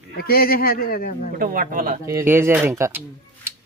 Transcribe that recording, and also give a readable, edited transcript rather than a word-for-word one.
KG అది. KG అది ఇంకా.